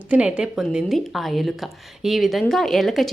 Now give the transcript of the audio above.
ముక్తినైతే పొందింది ఆ ఎలుక. ఈ విధంగా ఎలక.